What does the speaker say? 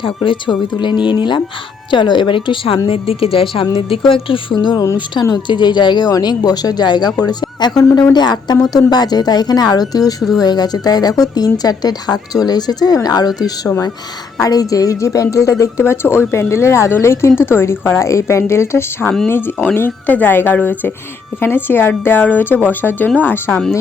ঠাকুরের ছবি তুলে নিয়ে নিলাম। চলো এবার একটু সামনের দিকে যাই। সামনের দিকেও একটা সুন্দর অনুষ্ঠান হচ্ছে, যেই জায়গায় অনেক বসার জায়গা করেছে। এখন মোটামুটি 8টা মতন বাজে, তাই এখানে আরতিও শুরু হয়ে গেছে। তাই দেখো 3-4টে ঢাক চলে এসেছে আরতির সময়। আর এই যে প্যান্ডেলটা দেখতে পাচ্ছ, ওই প্যান্ডেলের আদলেই কিন্তু তৈরি করা। এই প্যান্ডেলটার সামনে অনেকটা জায়গা রয়েছে, এখানে চেয়ার দেওয়া রয়েছে বসার জন্য। আর সামনে।